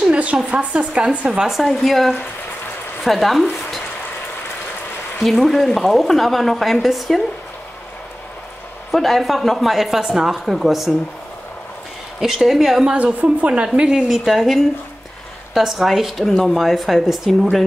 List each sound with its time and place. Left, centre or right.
0.1 s a sound: right
0.7 s speech: centre
1.1 s a woman's voice: right
1.4 s speech: centre
5.2 s speech: centre
8.9 s speech: centre
12.2 s speech: centre
12.9 s a woman's voice: right
13.7 s speech: centre